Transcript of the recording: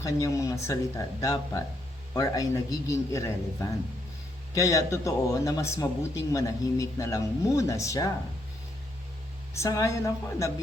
Kanyang mga salita dapat or ay nagiging irrelevant. Kaya totoo na mas mabuting manahimik na lang muna siya. Sangayon ako na.